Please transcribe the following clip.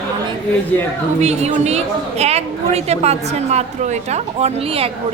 মানে এই যে এক ভরি। খুবই ইউনিক, এক ভরিতে পাচ্ছেন মাত্র এটা, অনলি এক ভরি।